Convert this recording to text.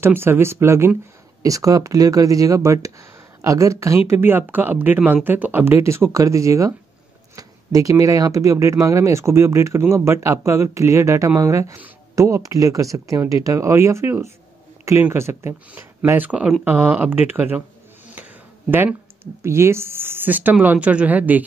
System service plugin, इसको आप clear कर दीजिएगा। बट अगर कहीं पे भी आपका अपडेट मांगता है तो अपडेट इसको कर दीजिएगा। देखिए मेरा यहाँ पे भी अपडेट मांग रहा है, मैं इसको भी अपडेट कर दूंगा। बट आपका अगर क्लियर डाटा मांग रहा है तो आप क्लियर कर सकते हैं डेटा, और या फिर क्लीन कर सकते हैं। मैं इसको अपडेट कर रहा हूँ। Then ये सिस्टम लॉन्चर जो है देखिए।